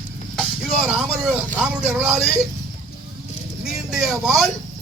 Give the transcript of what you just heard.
இதோ ராமருடைய அருளாலே நீண்ட வாள்.